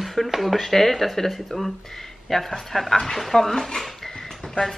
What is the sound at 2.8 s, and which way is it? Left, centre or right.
Speech, centre.